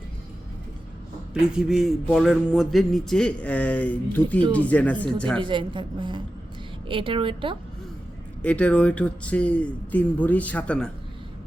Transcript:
পৃথিবী বলের মধ্যে নিচে ধুতি ডিজাইন আছে, ঝাড়। ধুতি ডিজাইন থাকবে। হ্যাঁ, এটার ওয়েটটা? এটার ওয়েট হচ্ছে 3 ভরি 7 আনা।